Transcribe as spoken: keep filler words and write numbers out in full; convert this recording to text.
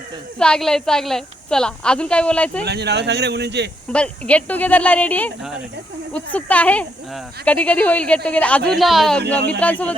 चांगलंय, चांगलंय. चला, अजून काय बोलायचंय? मुलांची नावं सांग रे मुलींचे. बर, गेट टुगेदरला रेडी आहे? उत्सुकता आहे? कधी कधी होईल गेट टुगेदर? अजून अं, मित्रांसोबत.